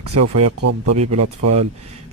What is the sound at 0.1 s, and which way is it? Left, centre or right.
Speech, right.